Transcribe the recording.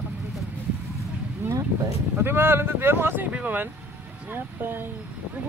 Napay. Ate, mahal, hindi mo kasi pa man. Napay.